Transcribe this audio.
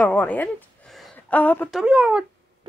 I want to get it. But WR.